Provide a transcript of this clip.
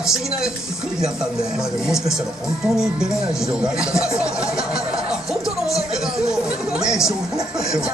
不思議な空気だったんで。まあでももしかしたら本当に出れない事情があるから。本当のもないけど。もうね、しょうがない。